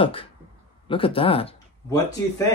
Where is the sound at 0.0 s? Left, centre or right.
Centre.